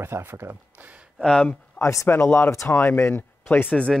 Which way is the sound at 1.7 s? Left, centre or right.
Left.